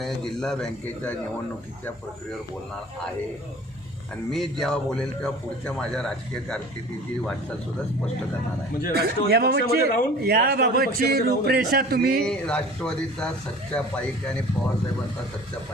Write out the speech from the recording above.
जिल्हा बँकेच्या निवडणुकीच्या प्रक्रियेवर बोलणार आहे आणि मी जेव्हा बोलेल तेव्हा पुढच्या माझ्या राजकीय कारकिर्दीची वाटचालसुद्धा स्पष्ट करणार आहे. म्हणजे राष्ट्रवादी पक्षामध्ये राहून याबाबतची रूपरेषा तुम्ही मी राष्ट्रवादीचा सच्चा पाईक आणि पवारसाहेबांचा सच्चा.